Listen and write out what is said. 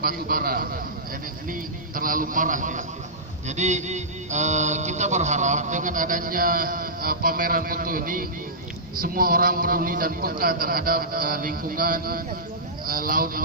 Batu bara. Ini terlalu parah ya. Jadi kita berharap dengan adanya pameran foto ini semua orang peduli dan peka terhadap lingkungan laut.